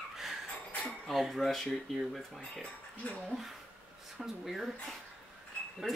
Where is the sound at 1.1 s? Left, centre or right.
Centre.